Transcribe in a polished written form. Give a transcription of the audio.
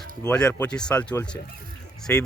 2025 সাল চলছে, সেই।